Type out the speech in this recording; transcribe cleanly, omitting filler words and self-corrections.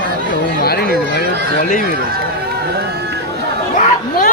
ও মারিনি ভাই, ও বলেই মেরেছে।